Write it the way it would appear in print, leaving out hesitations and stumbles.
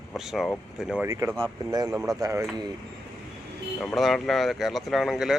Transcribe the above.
പ്രശ്നമാവും. പിന്നെ വഴി കിടന്നാൽ പിന്നെ നമ്മുടെ നാട്ടിലെ കേരളത്തിലാണെങ്കിൽ.